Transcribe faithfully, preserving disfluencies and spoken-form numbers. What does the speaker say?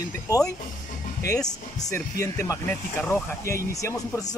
Hoy es serpiente magnética roja y iniciamos un proceso.